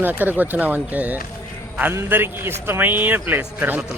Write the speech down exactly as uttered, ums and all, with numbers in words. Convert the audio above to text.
ఎక్కడికి వచ్చినామంటే అందరికి ఇష్టమైన ప్లేస్ తిరుపతిలో.